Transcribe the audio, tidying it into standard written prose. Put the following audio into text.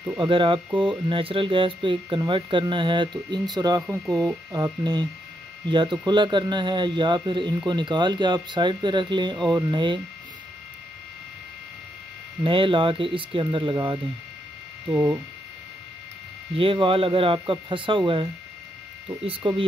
तो अगर आपको नेचुरल गैस पे कन्वर्ट करना है तो इन सुराखों को आपने या तो खुला करना है या फिर इनको निकाल के आप साइड पे रख लें और नए नए ला के इसके अंदर लगा दें। तो ये वाल अगर आपका फंसा हुआ है तो इसको भी।